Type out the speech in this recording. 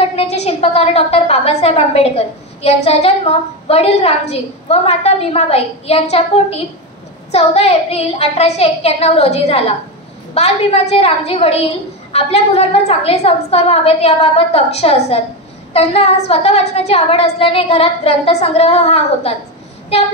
घटनेचे शिल्पकार डॉक्टर बाबासाहेब आंबेडकर यांचा जन्म वडील रामजी व माता भीमाबाई यांच्या पोटी 14 एप्रिल 1891 रोजी झाला. बालभीमाचे रामजी वडील आपल्या मुलांवर चांगले संस्कार व्हावेत याबाबत दक्ष असत. त्यांना स्वतः वाचनाची आवड असल्याने घरात ग्रंथसंग्रह हा होताच. ते.